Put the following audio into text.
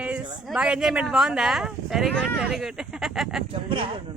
బాగా ఎంజాయ్మెంట్ బాగుందా? Very good, very good.